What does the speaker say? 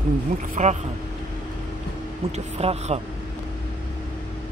Moet vragen. Moet vragen.